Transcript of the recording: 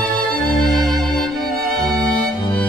(no speech)